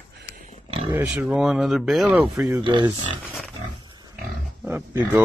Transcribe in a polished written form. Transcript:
Maybe I should roll another bale out for you guys. Up you go.